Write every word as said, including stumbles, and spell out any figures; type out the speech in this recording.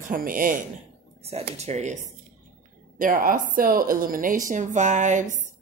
Come in, Sagittarius. There are also illumination vibes.